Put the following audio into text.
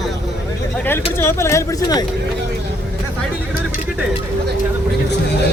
കയ്യിൽ പിടിച്ച്, കുഴപ്പമില്ല, കയ്യിൽ പിടിച്ചു.